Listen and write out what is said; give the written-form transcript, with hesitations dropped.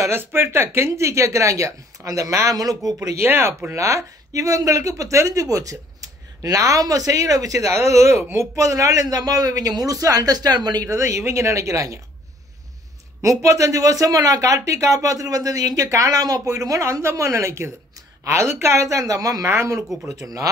ரெஸ்பெக்டாக கெஞ்சி கேட்குறாங்க அந்த மேம்னு கூப்பிடு. ஏன் அப்படின்னா இவங்களுக்கு இப்போ தெரிஞ்சு போச்சு நாம் செய்கிற விஷயத்தை. அதாவது 30 நாள் இந்த அம்மாவை இவங்க முழுசாக அண்டர்ஸ்டாண்ட் பண்ணிக்கிட்டதை இவங்க நினைக்கிறாங்க. 35 வருஷமாக நான் காட்டி காப்பாற்றிட்டு வந்தது எங்கே காணாமல் போயிடுமோன்னு அந்த அம்மா நினைக்கிது. அதுக்காக தான் அந்த அம்மா மேம்னு கூப்பிட சொன்னால்.